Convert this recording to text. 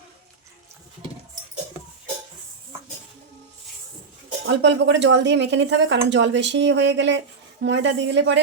অল্প অল্প করে জল দিয়ে মেখে নিতে হবে, কারণ জল বেশি হয়ে গেলে ময়দা দিয়ে গেলে পরে।